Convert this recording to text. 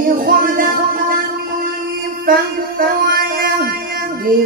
خلقني فهو يهدين.